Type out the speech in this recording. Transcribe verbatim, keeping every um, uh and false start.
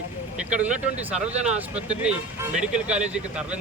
ఇక్కడ ఉన్నటువంటి సర్వజన ఆసుపత్రిని మెడికల్ కాలేజీకి తరలించాలి.